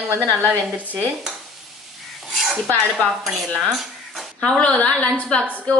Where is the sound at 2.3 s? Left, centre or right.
Centre.